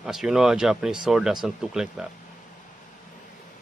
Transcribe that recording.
As you know, a Japanese sword doesn't look like that.